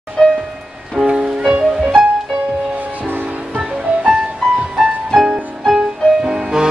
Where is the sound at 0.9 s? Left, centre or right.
Right.